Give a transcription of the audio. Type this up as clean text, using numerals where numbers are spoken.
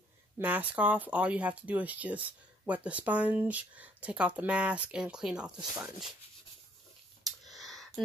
mask off. All you have to do is just wet the sponge, take off the mask, and clean off the sponge.